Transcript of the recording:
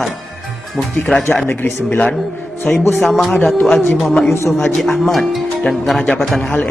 Mufti Kerajaan Negeri Sembilan, Sohibus Samahah Datuk Haji Muhammad Yusof Haji Ahmad dan Pengarah Jabatan Hal